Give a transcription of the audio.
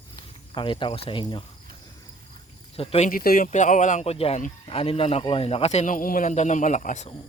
Pakita ko sa inyo. So 22 yung pinakawalan ko dyan, anim lang nakuha nila. Kasi nung umulan daw ng malakas,